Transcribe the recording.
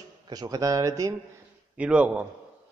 que sujetan el aletín, y luego